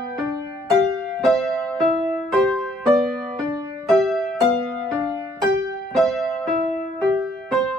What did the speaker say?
(no speech)